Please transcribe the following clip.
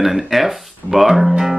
An F bar.